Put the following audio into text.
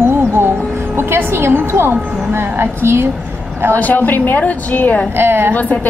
Google, porque assim, é muito amplo, né? Aqui Hoje é o primeiro dia de você ter.